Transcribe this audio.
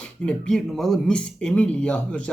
Yine 1 numaralı Miss Emilia özel.